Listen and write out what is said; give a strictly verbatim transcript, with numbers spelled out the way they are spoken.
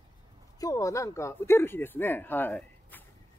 今日はなんか打てる日ですね。はい。